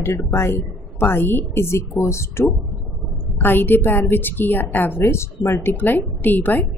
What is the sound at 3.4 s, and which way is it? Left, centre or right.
A woman's voice, left.